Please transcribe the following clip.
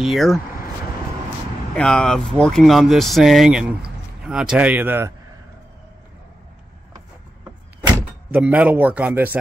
Year of working on this thing, and I'll tell you, the metal work on this